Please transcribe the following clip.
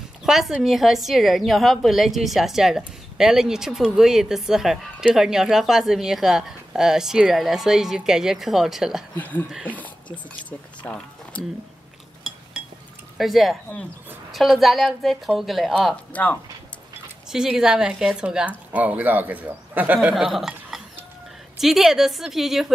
花生米和杏仁，咬上本来就香香的，完了你吃蒲公英的时候，正好咬上花生米和杏仁了，所以就感觉可好吃了。就是吃起可香。嗯。二姐，吃了咱两个再掏个来啊。啊。谢谢给咱们盖葱个。哦，我给大家盖葱。今天的视频就分。